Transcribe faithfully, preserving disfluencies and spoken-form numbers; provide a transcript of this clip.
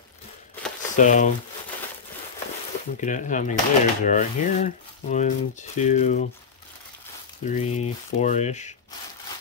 So, looking at how many layers there are here. One, two, three, four-ish.